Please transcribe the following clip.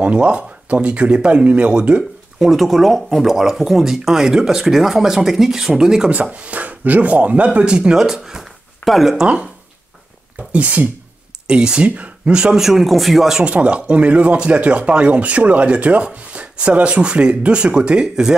En noir, tandis que les pales numéro 2 ont l'autocollant en blanc. Alors pourquoi on dit 1 et 2? Parce que les informations techniques sont données comme ça. Je prends ma petite note, PAL 1, ici et ici. Nous sommes sur une configuration standard. On met le ventilateur par exemple sur le radiateur, ça va souffler de ce côté vers